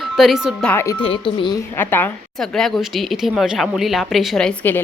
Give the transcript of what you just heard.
तरीसुद्धा इथे तुम्ही आता सगळ्या गोष्टी इथे माझ्या मुलीला प्रेशराईज केलेल्या.